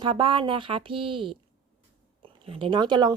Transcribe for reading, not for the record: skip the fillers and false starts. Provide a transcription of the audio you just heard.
พาบ้านนะคะพี่ เดี๋ยวน้องจะลอง